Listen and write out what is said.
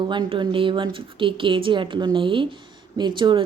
120, 150 KG అట్లున్నాయి. మీరు చూడ.